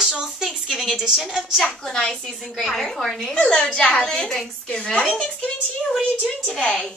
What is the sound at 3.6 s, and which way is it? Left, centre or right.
Speech, left.